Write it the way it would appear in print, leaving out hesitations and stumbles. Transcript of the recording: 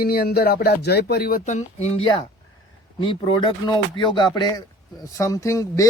ની અંદર આપણે આ જય પરિવર્તન ઇન્ડિયાની પ્રોડક્ટનો ઉપયોગ આપણે સમથિંગ 2